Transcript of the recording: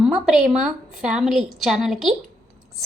అమ్మ ప్రేమ ఫ్యామిలీ ఛానల్కి.